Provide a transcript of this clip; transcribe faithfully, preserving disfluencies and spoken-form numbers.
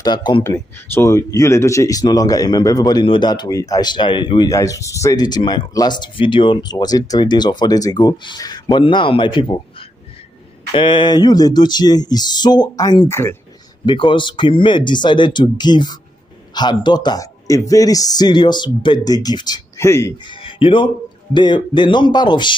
That company. So Yul Edochie is no longer a member. Everybody know that. We I, I, we, I said it in my last video. Was it three days or four days ago? But now, my people, uh, Yul Edochie is so angry because Queen May decided to give her daughter a very serious birthday gift. Hey, you know, the, the number of